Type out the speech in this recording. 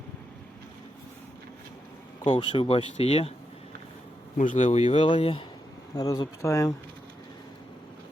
Ковшик, бачите, є. Можливо, і вила є. Зараз запитаємо.